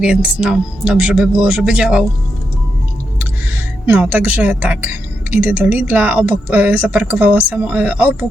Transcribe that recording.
Więc no, dobrze by było, żeby działał. No, także tak. Idę do Lidla, obok zaparkowało obok.